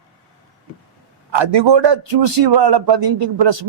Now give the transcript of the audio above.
అది కూడా చూసి వాళ్ళ 10ంటికి ప్రెస్.